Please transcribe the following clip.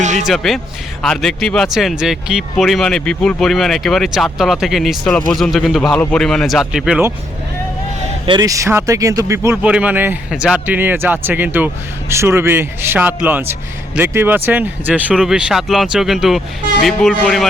রিজার্ভে। আর দেখতেই পাচ্ছেন যে কি পরিমাণে বিপুল পরিমাণে একেবারে চারতলা থেকে নিচতলা পর্যন্ত কিন্তু ভালো পরিমাণে যাত্রী পেল। এরই সাথে কিন্তু বিপুল পরিমাণে যাত্রী নিয়ে যাচ্ছে কিন্তু সুরভি 7 লঞ্চ। দেখতেই পাচ্ছেন যে সুরভি 7 লঞ্চেও কিন্তু বিপুল পরিমাণে।